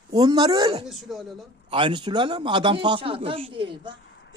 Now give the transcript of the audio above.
Onlar öyle. Aynı sülale lan. Aynı sülale ama adam farklı Hiç adam görüş. değil bak.